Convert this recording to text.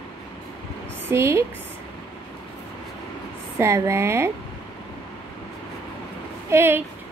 6, 7, 8.